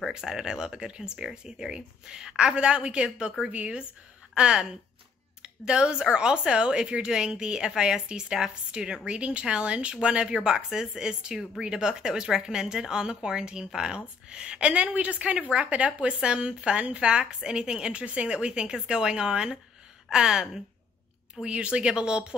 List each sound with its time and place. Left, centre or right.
0.1 s speech: centre
5.4 s speech: right